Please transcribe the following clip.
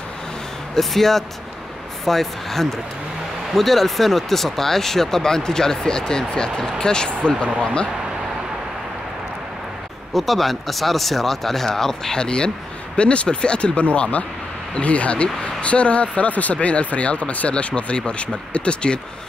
فيات 500 موديل 2019، طبعا تيجي على فئتين، فئة الكشف والبانوراما. وطبعا أسعار السيارات عليها عرض حاليا. بالنسبة لفئة البانوراما اللي هي هذه سعرها 73 ألف ريال، طبعا السعر لا يشمل الضريبة ولا يشمل التسجيل.